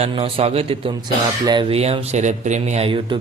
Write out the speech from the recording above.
मित्रांनो, स्वागत आहे तुमचं आपल्या VM शर्यत प्रेमी ह्या यूट्यूब.